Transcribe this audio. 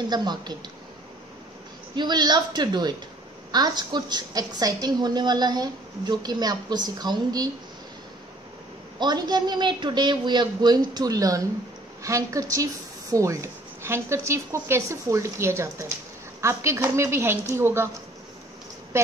In the market. You will love to do it. आज कुछ exciting होने वाला है जो कि मैं आपको सिखाऊंगी। ओरिगेमी में today we are going to learn handkerchief fold. Handkerchief को कैसे फोल्ड किया जाता है। आपके घर में भी हैंकी होगा।